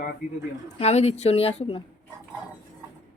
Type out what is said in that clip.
আমি দিচ্ছি, ও নিয়ে আসুক না।